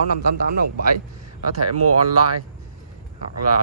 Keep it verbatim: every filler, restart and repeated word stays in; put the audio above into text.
Năm tám tám năm một bảy, có thể mua online hoặc là.